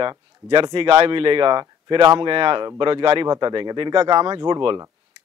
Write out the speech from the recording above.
Jersey गाय मिलेगा, फिर हम बेरोजगारी भत्ता देंगे। तो इनका काम है झूठ बोलना।